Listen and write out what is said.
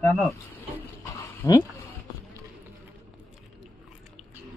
হুম।